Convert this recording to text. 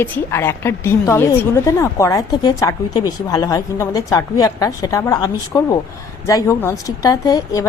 আর একটা ডিম। তবে এগুলোতে না কড়াইয়ের থেকে চাটুইতে বেশি ভালো হয়, কিন্তু আমাদের চাটুই একটা, সেটা আবার আমিষ করব। যাই হোক, ননস্টিকটাতে এবার।